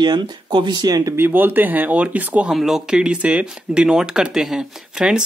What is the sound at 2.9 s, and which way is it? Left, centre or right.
Speech, centre.